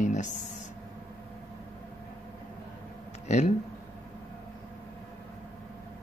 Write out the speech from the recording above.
Minus L.